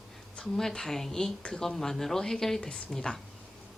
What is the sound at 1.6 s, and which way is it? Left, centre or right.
Speech, centre.